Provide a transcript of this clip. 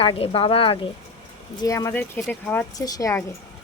আগে, বাবা আগে, যে আমাদের খেটে খাওয়াচ্ছে সে আগে।